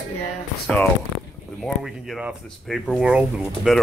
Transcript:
Yeah. So the more we can get off this paper world, the better.